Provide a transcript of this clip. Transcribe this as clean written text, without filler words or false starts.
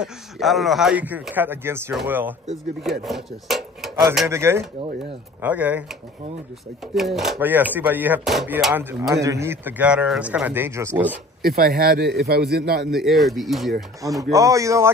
I don't know how you can cut against your will. This is gonna be good. Watch this. Oh, it's gonna be good? Oh yeah. Okay. Uh-huh, just like this. But yeah, see, but you have to be underneath the gutter. It's kind of dangerous. Well, if I had it, if I was not in the air, it'd be easier. On the ground. Oh, you don't like